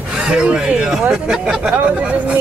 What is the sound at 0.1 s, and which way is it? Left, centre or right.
Speech, centre.